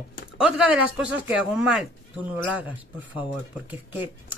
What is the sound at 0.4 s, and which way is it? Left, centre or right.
Speech, centre.